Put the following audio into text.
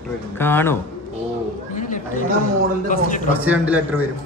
കാണോ? First 2 letter വരും.